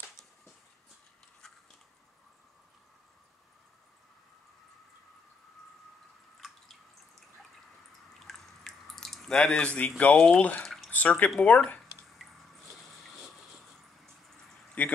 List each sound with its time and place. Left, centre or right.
8.2 s drip: centre; by 10.1 s left
10.1 s speech: centre
10.6 s drip: centre
10.9 s speech: left
12.2 s a sound: centre
14.8 s speech: left